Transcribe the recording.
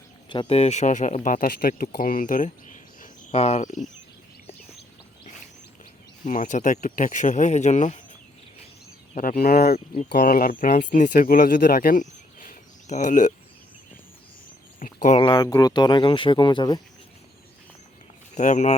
যাতে বাতাসটা একটু কম ধরে আর মাচাটা একটু টেকসই হয়, এই জন্য। আর আপনারা করলার ব্রাঞ্চ নিচেগুলো যদি রাখেন তাহলে করলার গ্রোথ অনেকাংশে কমে যাবে। তাই আপনারা।